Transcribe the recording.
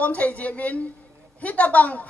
Thei jeh uvin, hitabang.